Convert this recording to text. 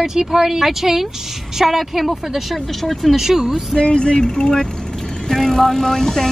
Tea party. I changed. Shout out Campbell for the shirt, the shorts, and the shoes. There's a boy doing lawn mowing thing.